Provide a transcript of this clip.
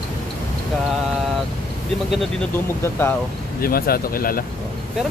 Hindi man ganun dinudumog ng tao. Hindi masyado kilala. Pero